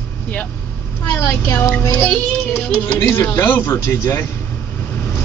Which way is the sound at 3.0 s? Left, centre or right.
Left.